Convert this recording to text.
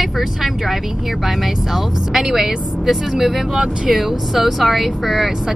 My first time driving here by myself. Anyways, this is move-in vlog 2. So sorry for such